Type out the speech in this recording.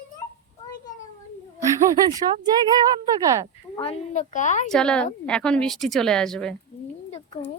সব জায়গায় অন্ধকার। অন্ধকার। চলো, এখন বৃষ্টি চলে আসবে। অন্ধকার।